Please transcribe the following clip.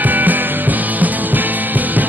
(no speech)